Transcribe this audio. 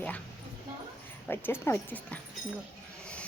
వచ్చేస్తున్నా వచ్చేస్తున్నా. ఇంగో.